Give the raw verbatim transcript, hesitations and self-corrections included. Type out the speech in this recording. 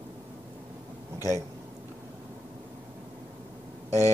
Okay.